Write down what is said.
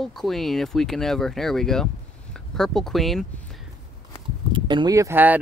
Queen, if we can ever, there we go. Purple Queen. And we have had